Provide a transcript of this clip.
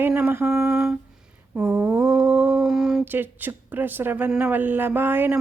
నమః. ఓం చక్షుక్రశ్రవణవల్లభాయ.